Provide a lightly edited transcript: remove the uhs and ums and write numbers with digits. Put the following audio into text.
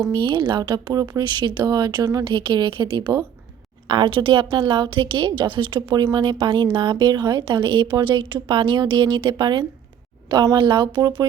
কমিয়ে লাউটা পুরোপুরি সিদ্ধ হওয়ার জন্য ঢেকে রেখে দিব। আর যদি আপনার লাউ থেকে যথেষ্ট পরিমাণে পানি না বের হয় তাহলে এই পর্যায়ে একটু পানিও দিয়ে নিতে পারেন। তো আমার লাউ পুরোপুরি